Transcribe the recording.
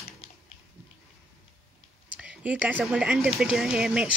You guys, I'm going to end the video here. Make